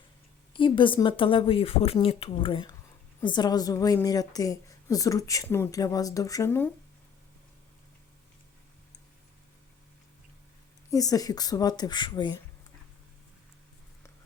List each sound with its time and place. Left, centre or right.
0.5 s a woman's voice: left
10.9 s a woman's voice: centre